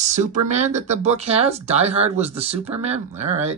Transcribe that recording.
Superman that the book has? Die Hard was the Superman? All right.